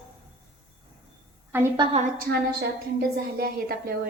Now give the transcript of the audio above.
आणि पहा, छान अशा थंड झाल्या आहेत आपल्या.